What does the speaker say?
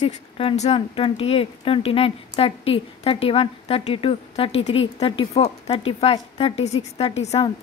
6, 27, 28, 29, 30, 31, 32, 33, 34, 35, 36, 37.